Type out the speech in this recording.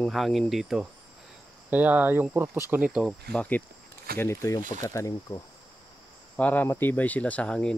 Hangin dito. Kaya yung purpose ko nito, bakit ganito yung pagkatanim ko, para matibay sila sa hangin.